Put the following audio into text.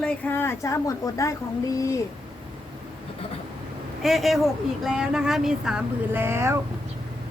เลยค่ะ ช้าหมดอดได้ของดี AA6 อีกแล้วนะคะ มี3ผืนแล้ว